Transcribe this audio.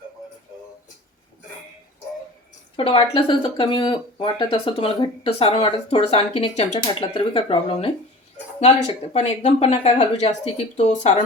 थोडं वाटलं असेल तर, कमी वाटत असेल तुम्हाला, घट्ट सारण वाटत, थोडंसं आणखीन एक चमचा घातला तरी काही प्रॉब्लेम नाही, घालू शकते. पण एकदम पण नका घालू जास्ती की तो सारण.